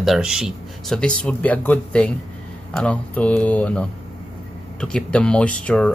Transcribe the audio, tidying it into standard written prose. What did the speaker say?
Sheet. So this would be a good thing, ano, to keep the moisture.